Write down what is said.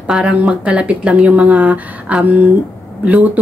Parang magkalapit lang yung mga luto.